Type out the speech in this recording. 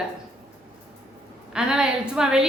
அதனால் சும்மா வெளியே.